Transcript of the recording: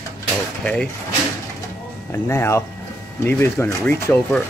Okay. And now, Neevia is going to reach over